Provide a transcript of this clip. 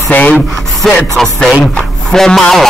Osei, Seth Osei, former.